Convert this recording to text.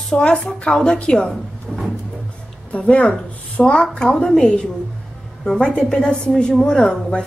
Só essa calda aqui, ó. Tá vendo? Só a calda mesmo. Não vai ter pedacinhos de morango, vai